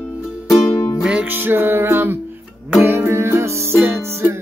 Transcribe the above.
Make sure I'm wearing a Stetson.